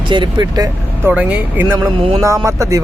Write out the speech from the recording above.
ചെരുപ്പിട്ട് തുടങ്ങി. ഇന്ന് നമ്മൾ മൂന്നാമത്തെ ദിവസം.